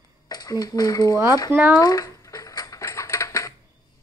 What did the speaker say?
Let me go up now.